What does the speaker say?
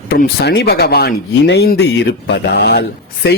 மற்றும் சனி பகவான் இணைந்து இருப்பதால்.